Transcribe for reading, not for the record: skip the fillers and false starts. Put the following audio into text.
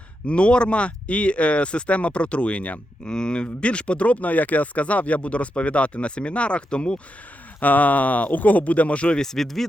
Норма і система протруєння. Більш подробно, як я сказав, я буду розповідати на семінарах, тому у кого буде можливість відвідати.